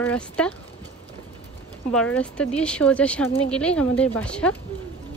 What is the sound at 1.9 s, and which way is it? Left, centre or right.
A woman's voice, centre.